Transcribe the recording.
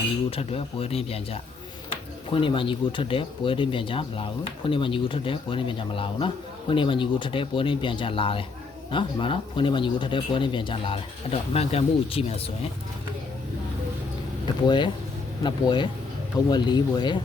ညီကိုထွက်တယ်ပွဲတင်းပြန်ကြဖွင့်နေမှာညီကိုထွက်တယ်ပွဲတင်းပြန်ကြမလာဘူး။ဖွင့်နေမှာညီကိုထွက်တယ်ပွဲတင်းပြန်ကြမလာဘူးနော်ဖွင့်နေမှာညီကိုထွက်တယ်ပွဲတင်းပြန်ကြလာတယ်နော်ဒီမှာနော်ဖွင့်နေမှာညီကိုထွက်တယ်ပွဲတင်းပြန်ကြလာတယ်အဲ့တော့မှန်ကန်မှုကိုကြည့်မယ်ဆိုရင်တပွဲနှစ်ပွဲသုံးပွဲလေးပွဲ။